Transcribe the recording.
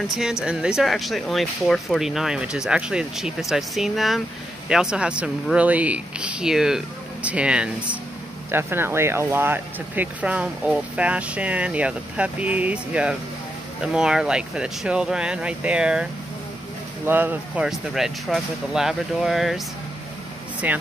Tins, and these are actually only $4.49, which is actually the cheapest I've seen them. They also have some really cute tins. Definitely a lot to pick from. Old fashioned, you have the puppies, you have the more like for the children right there. Love, of course, the red truck with the Labradors. Santa.